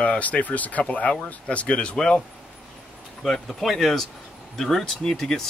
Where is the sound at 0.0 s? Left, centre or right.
Left.